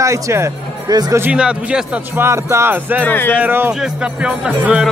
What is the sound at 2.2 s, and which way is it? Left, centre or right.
Music, right.